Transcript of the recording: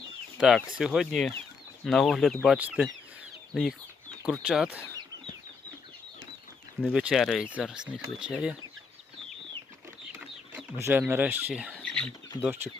Так, сьогодні на огляд бачите моїх курчат. Не вечеряють, зараз у них вечеря. Вже нарешті дощик.